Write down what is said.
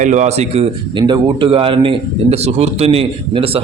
അയൽവാസിക്ക്, നിന്റെ കൂട്ടുകാരന്, നിന്റെ സുഹൃത്തിന്, നിന്റെ.